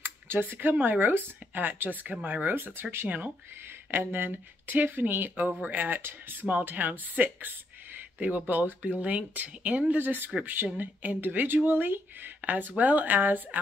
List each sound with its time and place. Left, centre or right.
0.0 s speech: right